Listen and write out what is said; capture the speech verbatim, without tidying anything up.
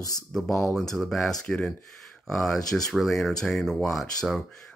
The ball into the basket, and uh, it's just really entertaining to watch. So.